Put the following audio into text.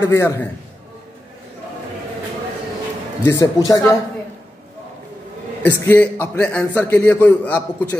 Hardware हैं जिससे पूछा गया। इसके अपने आंसर के लिए कोई आपको कुछ।